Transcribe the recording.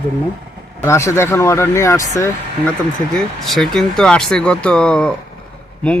জন্য। রাশেদ এখন অর্ডার নিয়ে আসছে হাঙ্গাতাম থেকে। সে কিন্তু আসছে গত।